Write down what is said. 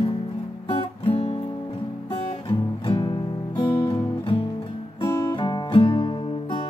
(no speech)